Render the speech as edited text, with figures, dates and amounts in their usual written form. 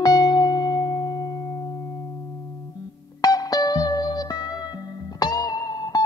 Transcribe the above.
(no speech)